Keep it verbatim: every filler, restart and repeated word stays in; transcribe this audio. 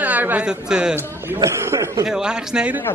Wordt het uh, heel aangesneden.